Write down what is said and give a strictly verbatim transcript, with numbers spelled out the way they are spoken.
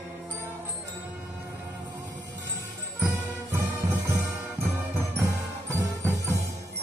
(no speech)